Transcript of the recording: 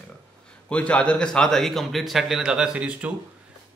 कोई चार्जर के साथ आएगी, कंप्लीट सेट लेना चाहता है सीरीज 2।